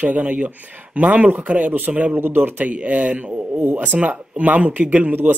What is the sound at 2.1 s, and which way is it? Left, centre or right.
Speech, right.